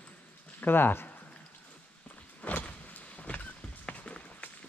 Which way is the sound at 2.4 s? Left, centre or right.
Left.